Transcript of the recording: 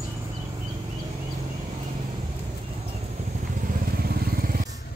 (no speech)